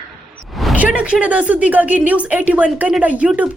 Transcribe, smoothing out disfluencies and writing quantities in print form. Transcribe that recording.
ಕ್ಷಣ ಕ್ಷಣದ ಸುದ್ದಿಗಾಗಿ ನ್ಯೂಸ್ 81 ಕನ್ನಡ ಯೂಟ್ಯೂಬ್.